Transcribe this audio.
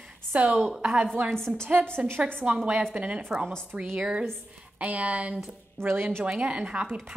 So I've learned some tips and tricks along the way. I've been in it for almost 3 years and really enjoying it and happy to